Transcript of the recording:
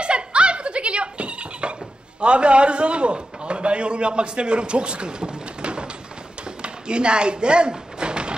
Ay Hoca geliyor. Abi arızalı bu. Abi ben yorum yapmak istemiyorum. Çok sıkıldım. Günaydın.